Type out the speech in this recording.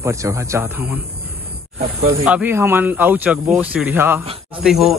पर चढ़ा चाहत हमन। अभी हमन अउ चघबो सीढ़िया हो।